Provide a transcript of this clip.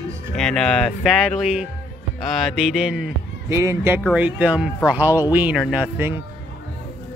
And sadly, they didn't decorate them for Halloween or nothing.